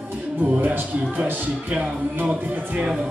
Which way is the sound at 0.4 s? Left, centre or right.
Right.